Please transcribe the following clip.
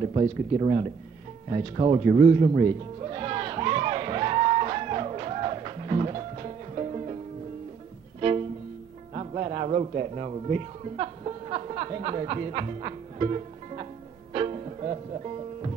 Place could get around it. It's called Jerusalem Ridge. I'm glad I wrote that number, Bill. Hang in there, kid.